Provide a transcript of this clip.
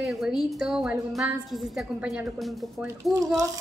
De huevito o algo más, quisiste acompañarlo con un poco de jugo.